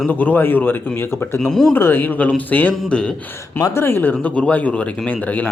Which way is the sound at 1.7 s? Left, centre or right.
Left.